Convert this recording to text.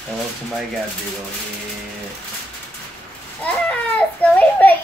Oh, somebody got a big old head. Ah, it's going right.